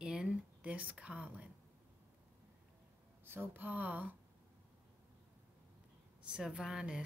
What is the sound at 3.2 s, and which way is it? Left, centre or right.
Speech, right.